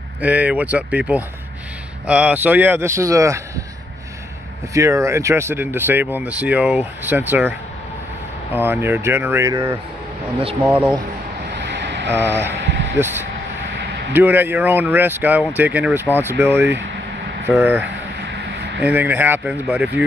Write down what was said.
Hey, what's up, people? So yeah, this is a, if you're interested in disabling the CO sensor on your generator on this model, just do it at your own risk. I won't take any responsibility for anything that happens, but if you